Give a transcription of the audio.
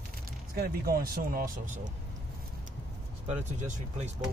It's gonna be going soon also, so it's better to just replace both.